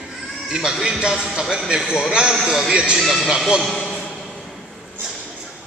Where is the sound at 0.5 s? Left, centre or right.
Centre.